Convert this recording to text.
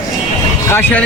Kashiani.